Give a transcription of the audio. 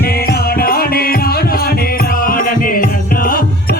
நானே நானே நானே நன்னா.